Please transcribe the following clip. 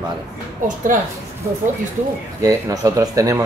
Vale. Ostras, no fotis tú. Que nosotros tenemos.